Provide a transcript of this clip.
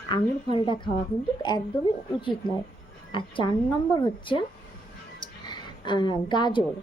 আঙুর ফলটা খাওয়া কিন্তু একদমই উচিত নয়। আর 4 নম্বর হচ্ছে গাজর।